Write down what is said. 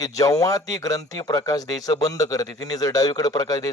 की जेव्हा ती ग्रंथी प्रकाश द्यायचं बंद करते, तिने जर डावीकडे प्रकाश द्यायचं.